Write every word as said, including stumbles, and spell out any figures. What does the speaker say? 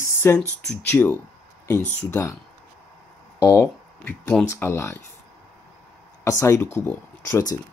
Sent to jail in Sudan or be burnt alive, Asari Dokubo threatened.